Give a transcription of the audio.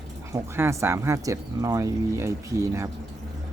65357 นอย VIP นะครับ